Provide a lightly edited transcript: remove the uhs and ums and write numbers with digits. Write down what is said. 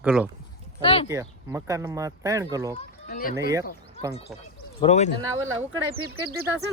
Globe, એટલે કે મકાનમાં ત્રણ ગ્લોબ અને એક પંખો, બરોબર ને? અને આ ઓલા ઉકળાઈ ફીટ કરી દીધા છે.